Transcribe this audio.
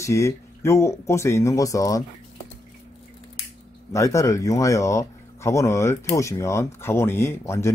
요 곳에 있는 것은 라이터를 이용하여 카본을 태우시면 카본이 완전히.